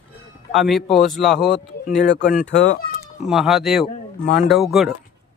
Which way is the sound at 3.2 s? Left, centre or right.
Centre.